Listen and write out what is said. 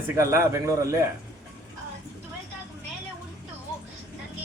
ಸಿಗಲ್ಲ ಬೆಂಗಳೂರಲ್ಲಿ? 12 ಮೇಲೆ ಉಂಟು ನನಗೆ.